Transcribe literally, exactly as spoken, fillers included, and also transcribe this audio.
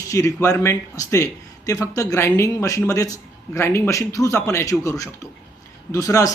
Requirement असते ते फक्त ग्राइंडिंग मशीनमध्येच, ग्राइंडिंग मशीन थ्रूच आपण अचीव करू शकतो. दुसरं.